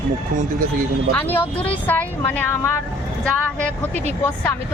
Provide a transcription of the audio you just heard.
মুখ্যমন্ত্রীর কাছে কি কোনো বার্তা? আমি অদ্দূরই চাই, মানে আমার যা হে ক্ষতিটি করছে আমি তো।